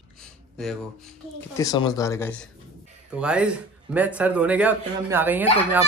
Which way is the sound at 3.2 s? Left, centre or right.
Centre.